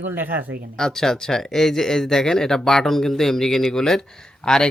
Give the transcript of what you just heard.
লেখা আছে এখানে। আচ্ছা আচ্ছা, এই যে দেখেন, এটা বাটন কিন্তু আমেরিকান ইগলের। আর।